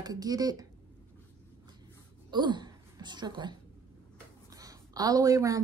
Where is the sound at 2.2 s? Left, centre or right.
Centre.